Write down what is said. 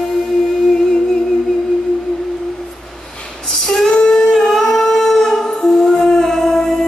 To.